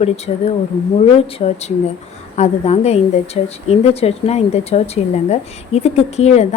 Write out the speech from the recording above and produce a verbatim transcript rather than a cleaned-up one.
பிடிச்சது ஒரு முழு சர்ச்சுங்க. அதுதாங்க இந்த சர்ச். இந்த சர்ச்னால் இந்த சர்ச் இல்லைங்க, இதுக்கு கீழே தான்.